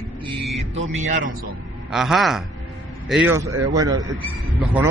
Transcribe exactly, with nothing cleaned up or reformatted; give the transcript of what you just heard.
Y Tommy Aronson. Ajá. Ellos, eh, bueno, los conozco.